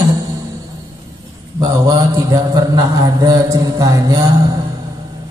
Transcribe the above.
Bahwa tidak pernah ada ceritanya.